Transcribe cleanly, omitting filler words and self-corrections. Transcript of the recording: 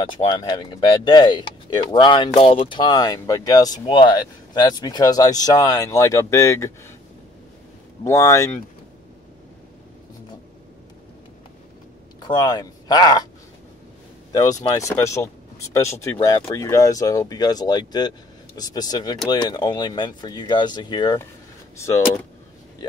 That's why I'm having a bad day. It rhymed all the time, but guess what? That's because I shine like a big blind crime. Ha! That was my specialty rap for you guys. I hope you guys liked it. Specifically and only meant for you guys to hear. So, yeah.